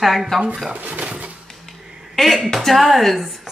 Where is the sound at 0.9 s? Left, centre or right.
Right.